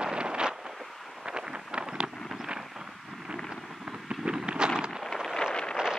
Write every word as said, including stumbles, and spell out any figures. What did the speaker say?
(no speech)